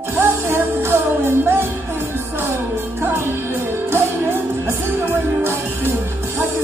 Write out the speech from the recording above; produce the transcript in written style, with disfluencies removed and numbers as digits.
Why'd you have to go and make things so complicated? I see the way you're acting, like you're